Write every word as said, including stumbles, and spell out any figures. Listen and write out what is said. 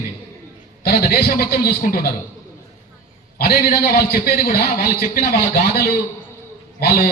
తర్వాత దేశం మొత్తం చూసుకుంటున్నారు. అదే విధంగా వాళ్ళు చెప్పేది కూడా, వాళ్ళు చెప్పిన వాళ్ళ గాథలు వాళ్ళు.